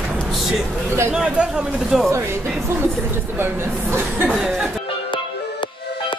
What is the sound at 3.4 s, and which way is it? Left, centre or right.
Speech, right.